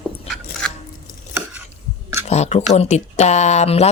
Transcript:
ฝากทุกคนติดตามรับ